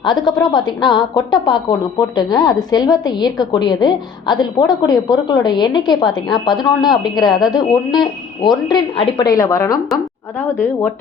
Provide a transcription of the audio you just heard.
அதுக்கப்புறம் பார்த்திங்கன்னா கொட்டைப்பாக்கு ஒன்று போட்டுங்க. அது செல்வத்தை ஈர்க்கக்கூடியது. அதில் போடக்கூடிய பொருட்களோட எண்ணிக்கை பார்த்திங்கன்னா 11 அப்படிங்கிற, அதாவது 1 ஒன்றின் அடிப்படையில் வரணும். அதாவது.